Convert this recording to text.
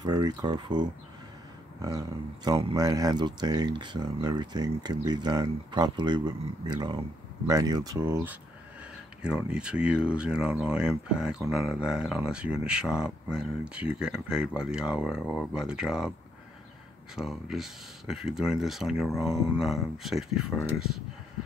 Very careful. Don't manhandle things. Everything can be done properly with, you know, manual tools. You don't need to use, you know, no impact or none of that unless you're in the shop and you're getting paid by the hour or by the job. So just if you're doing this on your own, safety first.